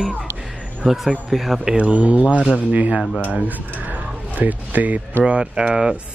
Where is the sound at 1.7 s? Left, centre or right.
Right.